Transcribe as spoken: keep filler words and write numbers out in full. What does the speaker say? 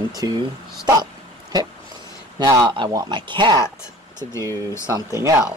To stop. Okay. Now I want my cat to do something else.